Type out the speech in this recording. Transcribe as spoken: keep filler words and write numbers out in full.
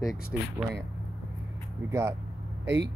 Big steep ramp. We got eight.